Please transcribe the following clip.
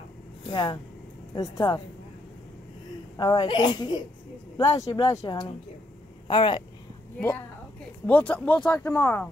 Yeah, it's tough. All right, thank you. Excuse me. Bless you, honey. Thank you. All right. Yeah, okay. We'll talk tomorrow.